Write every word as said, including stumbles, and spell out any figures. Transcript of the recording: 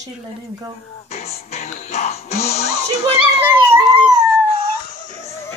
She let him go. She would not let him go.